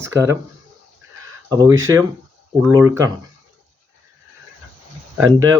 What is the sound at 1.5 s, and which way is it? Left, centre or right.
Speech, centre.